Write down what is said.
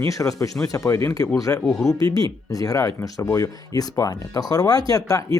Розпочнуться поєдинки уже у групі Б. Зіграють між собою Іспанія та Хорватія та